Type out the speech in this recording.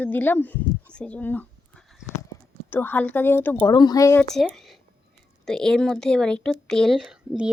দিলাম সেই জন্য। তো হালকা যেহেতু গরম হয়ে গেছে, তো এর মধ্যে এবার একটু তেল দিয়ে।